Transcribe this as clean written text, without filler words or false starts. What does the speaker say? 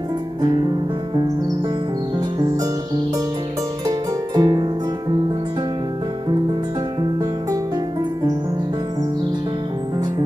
(no speech)